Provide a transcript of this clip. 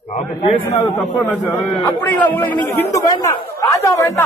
பேசினா அது தப்பா. அப்படிங்களா? உங்களுக்கு நீங்க ஹிந்து வேண்டாம், ராஜா வேண்டாம்.